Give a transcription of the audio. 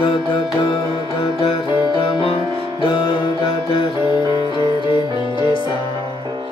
ग ग ग ग ग रे ग म ग ग ग रे रे रे नि रे सा।